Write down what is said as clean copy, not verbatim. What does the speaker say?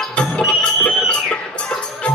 (no speech)